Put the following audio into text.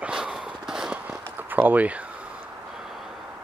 Could probably